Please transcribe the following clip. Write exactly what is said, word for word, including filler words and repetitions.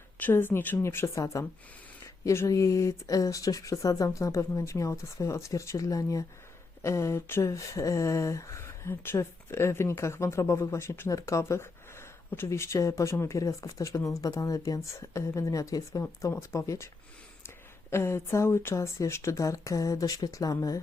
Czy z niczym nie przesadzam. Jeżeli z czymś przesadzam, to na pewno będzie miało to swoje odzwierciedlenie, czy w, czy w wynikach wątrobowych właśnie, czy nerkowych. Oczywiście poziomy pierwiastków też będą zbadane, więc będę miała tutaj swoją tą odpowiedź. Cały czas jeszcze Darkę doświetlamy.